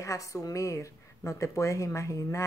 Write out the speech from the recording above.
Asumir, no te puedes imaginar.